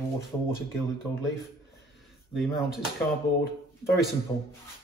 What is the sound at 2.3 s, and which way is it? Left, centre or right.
Speech, centre.